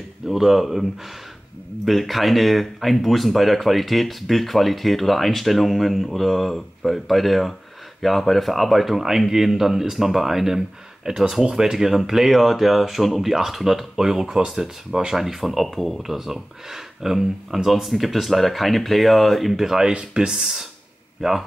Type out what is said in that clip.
Oder will keine Einbußen bei der Qualität, Bildqualität oder Einstellungen oder bei der Verarbeitung eingehen, dann ist man bei einem etwas hochwertigeren Player, der schon um die 800 Euro kostet, wahrscheinlich von Oppo oder so. Ansonsten gibt es leider keine Player im Bereich bis, ja,